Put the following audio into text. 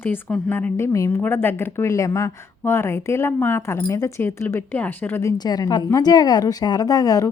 తీసుకుంటున్నారండి. మేము కూడా దగ్గరికి వెళ్ళామా, వారైతే ఇలా మా తల మీద చేతులు పెట్టి ఆశీర్వదించారండి. పద్మజ గారు, శారదా గారు.